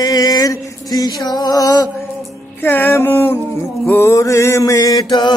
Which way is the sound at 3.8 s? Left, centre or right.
Left.